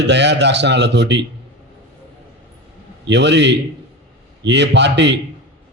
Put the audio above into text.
దయాదాక్షిణాలతోటి ఎవరి ఏ పార్టీ.